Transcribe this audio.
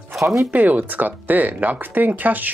ファミペイを使って楽天キャッシュ。